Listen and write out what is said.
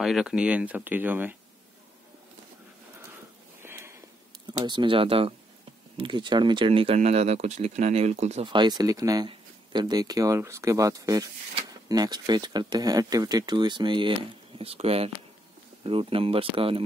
रखनी है इन सब चीज़ों में। और इसमें ज़्यादा कीचड़ मिचड़ नहीं करना, ज़्यादा कुछ लिखना नहीं, बिल्कुल सफाई से लिखना है। फिर देखिए, और उसके बाद फिर नेक्स्ट पेज करते हैं एक्टिविटी 2। इसमें ये square root numbers का।